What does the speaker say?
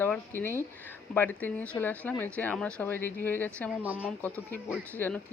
দাবার কিনেই বাড়িতে নিয়ে চলে আসলাম। এই যে আমরা সবাই রেডি হয়ে গেছি। আমার মাম্মাম কত কী বলছে যেন।